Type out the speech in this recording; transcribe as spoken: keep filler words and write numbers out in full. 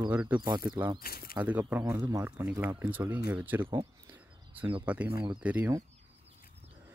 வரட்டு பார்த்துக்கலாம், அதுக்கப்புறம் வந்து மார்க் பண்ணிக்கலாம் அப்படின்னு சொல்லி இங்கே வச்சுருக்கோம். ஸோ இங்கே பார்த்தீங்கன்னா உங்களுக்கு தெரியும்.